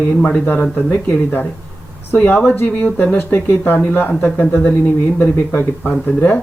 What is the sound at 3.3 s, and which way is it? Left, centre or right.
Speech, left.